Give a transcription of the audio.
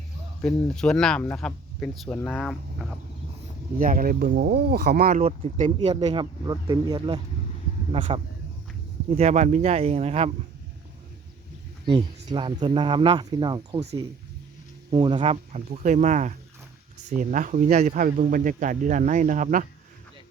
เป็นสวนน้ำนะครับ เป็นสวนน้ำนะครับ วิญญาก็เลยเบิ่งว่าโอ้เขามารถนี่เต็มเอียดเลยครับรถเต็มเอียดเลย นะครับ นี่แถวบ้านวิญญาเองนะครับ นี่ลานเพิ่นนะครับเนาะพี่น้องคงสี หูนะครับผ่านผู้เคยมา เสียนะวิญญาจะพาไปเบิ่งบรรยากาศอยู่ด้านในนะครับเนาะ